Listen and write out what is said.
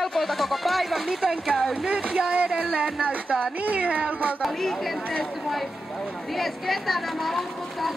Helpolta koko päivän, miten käy nyt ja edelleen näyttää niin helpolta liikenteessä vai ties ketä nämä on, mutta.